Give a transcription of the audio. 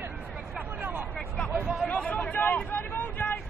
Go, Jay, you got him all, Jay.